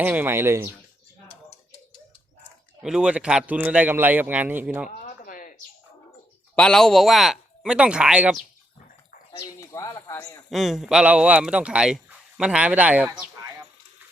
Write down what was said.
ให้ใหม่ๆเลย ไม่รู้ว่าจะขาดทุนหรือได้กำไรครับงานนี้พี่น้อง ปลาเราบอกว่าไม่ต้องขายครับ ใช้เองดีกว่าราคาเนี่ย ปลาเราบอกว่าไม่ต้องขาย มันหาไม่ได้ครับ ก็ขายครับ